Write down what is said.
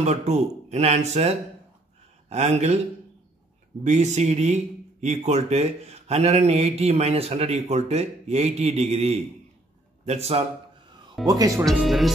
Number 2 என்ன answer? Angle BCD equal to 180 minus 100 equal to 80 degree. That's all. Okay students, இந்த ரெண்டு.